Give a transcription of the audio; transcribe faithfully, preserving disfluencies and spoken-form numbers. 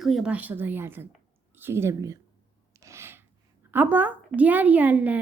Başladığı yerden iki gidebiliyor. Ama diğer yerler.